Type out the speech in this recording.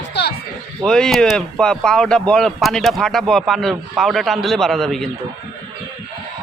ওই পাউডার বড় পানিটা ফাটা, পাউডার টান দিলে বাড়া যাবে কিন্তু।